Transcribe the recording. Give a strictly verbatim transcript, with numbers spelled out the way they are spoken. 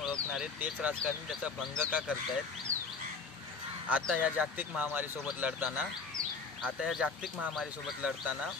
ओळखणारे तेच राजकारणी त्याचा भंग का करतायत? आता या जागतिक महामारीसोबत लढताना आता या जागतिक महामारीसोबत लढताना.